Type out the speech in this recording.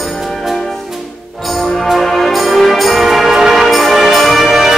(no speech)